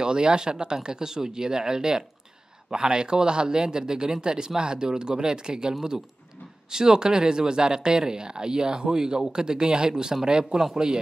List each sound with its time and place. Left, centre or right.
0.0 s speech: right